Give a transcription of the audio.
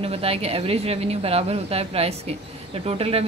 बताया कि average revenue बराबर होता है प्राइस के, तो टोटल।